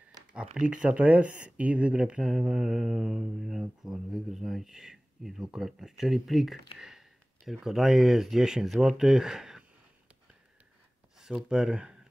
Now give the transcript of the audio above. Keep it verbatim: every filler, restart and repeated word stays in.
A plik co to jest? I wygrę znajdź i dwukrotność. Czyli plik tylko daje, jest dziesięć złotych. Super.